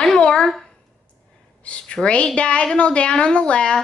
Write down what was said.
One more. Straight diagonal down on the left.